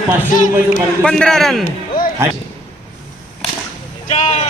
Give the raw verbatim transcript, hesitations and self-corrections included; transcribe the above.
पाचशे रुपयाचं पारितोषिक. पंधरा रन. आहे.